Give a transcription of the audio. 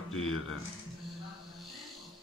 Partire.